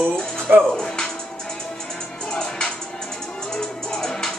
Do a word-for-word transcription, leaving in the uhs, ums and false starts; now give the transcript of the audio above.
Co.